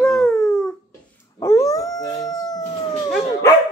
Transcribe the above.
Things.